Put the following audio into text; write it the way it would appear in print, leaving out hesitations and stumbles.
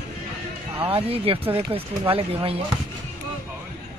हाँ जी, गिफ्ट तो देखो स्कूल वाले देवा ही है।